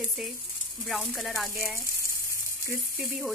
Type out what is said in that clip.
से brown colour आ गया है, क्रिस्पी भी हो।